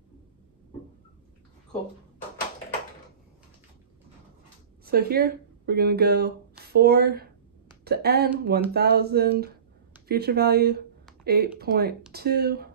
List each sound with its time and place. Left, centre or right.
4.8 s a woman's voice: right